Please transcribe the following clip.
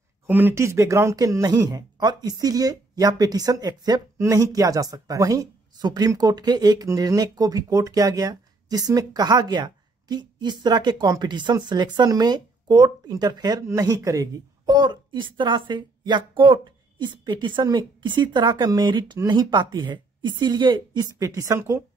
Humanities background के नहीं हैं और इसीलिए यह पिटीशन एक्सेप्ट नहीं किया जा सकता है। वहीं सुप्रीम कोर्ट के एक निर्णय को भी कोट किया गया जिसमें कहा गया कि इस तरह के कंपटीशन सिलेक्शन में कोर्ट इंटरफेयर नहीं करेगी और इस तरह से यह कोर्ट इस पिटीशन में किसी तरह का मेरिट नहीं पाती है, इसीलिए इस पिटीशन को।